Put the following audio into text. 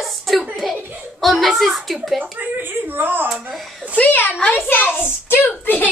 Stupid. Or Mrs. Stupid. I thought you were eating Rob. We are Mrs. Stupid.